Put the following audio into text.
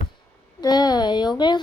네, 여기서.